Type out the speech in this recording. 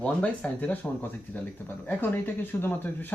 1 by sine theta সমান cosec theta লিখতে পারো। এখন এটাকে শুধুমাত্র একটু।